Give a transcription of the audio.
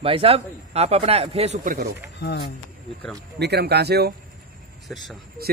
भाई साहब, आप अपना फेस ऊपर करो। हाँ। विक्रम। विक्रम, कहाँ से हो? सिरसा।